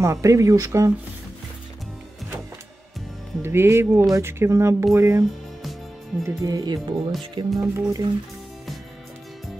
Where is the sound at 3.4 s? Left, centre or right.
Right.